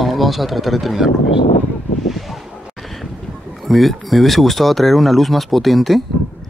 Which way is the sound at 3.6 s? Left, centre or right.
Centre.